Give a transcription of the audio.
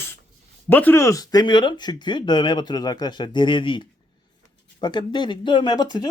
Batırıyoruz demiyorum çünkü dövmeye batırıyoruz arkadaşlar. Deriye değil. Bakın deri dövmeye batıracağız.